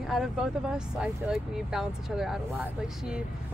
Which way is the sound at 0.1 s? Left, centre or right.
Centre.